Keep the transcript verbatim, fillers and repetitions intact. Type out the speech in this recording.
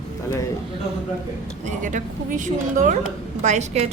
তাহলে এই যেটা খুবই সুন্দর, বাইশ ক্যারেট।